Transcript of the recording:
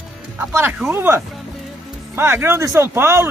A para-chuva. Magrão de São Paulo.